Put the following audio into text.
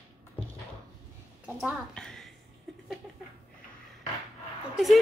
Good job. Is it?